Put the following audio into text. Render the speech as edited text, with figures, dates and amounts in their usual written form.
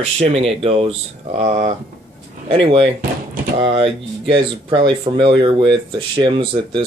Shimming it goes. Anyway, you guys are probably familiar with the shims that